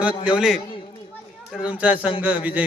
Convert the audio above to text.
लेवले तर तुमचा संघ विजयी.